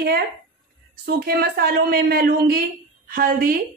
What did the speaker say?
है। सूखे मसालों में मैं लूंगी हल्दी।